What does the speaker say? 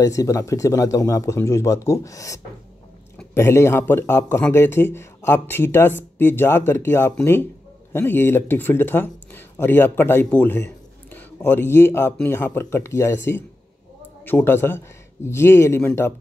ऐसे बना, फिर से बनाता हूँ मैं आपको, समझो इस बात को। पहले यहाँ पर आप कहाँ गए थे, आप थीटा पे जा करके आपने, है ना, ये इलेक्ट्रिक फील्ड था और ये आपका डाइपोल है, और ये आपने यहाँ पर कट किया ऐसे छोटा सा, ये एलिमेंट आप।